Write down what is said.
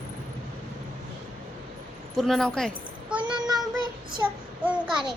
पूर्ण नाव काय? पूर्ण नाव ओंकार.